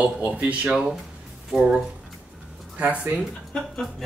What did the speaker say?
Official for passing.